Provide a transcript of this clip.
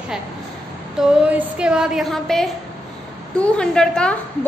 है। तो इसके बाद यहाँ पे 200 का।